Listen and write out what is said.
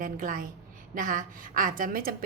ดนไกลนะคะ อาจจะไม่จำเป็น